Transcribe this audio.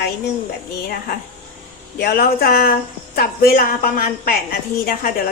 นึ่งแบบนี้นะคะ เดี๋ยวเราจะจับเวลาประมาณ 8 นาทีนะคะ เดี๋ยวเรา